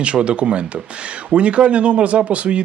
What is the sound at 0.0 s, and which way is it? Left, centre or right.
Speech, right.